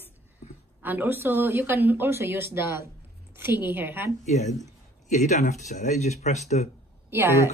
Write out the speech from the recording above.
And also, you can also use the thingy here, huh? Yeah, you don't have to say that. You just press the